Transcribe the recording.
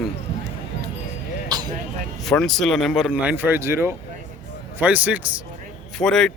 Funds number 9505648.